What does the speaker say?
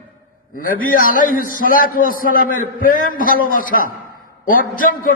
নবী আলাইহিস সালাতু ওয়াস সালামের প্রেম ভালোবাসা অর্জন।